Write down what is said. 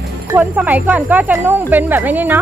คนสมัยก่อนก็จะนุ่งเป็นแบบนี้เนาะ